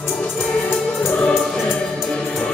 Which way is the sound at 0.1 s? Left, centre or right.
Centre.